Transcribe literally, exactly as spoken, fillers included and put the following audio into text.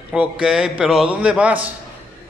Ok, pero ¿a dónde vas?